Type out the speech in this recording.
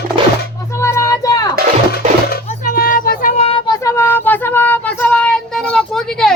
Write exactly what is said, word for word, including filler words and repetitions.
Basavaraj, Basava Basava Basava Basava Basava ಎಂದೆನ್ನುವ ಕೂಗಿಗೆ.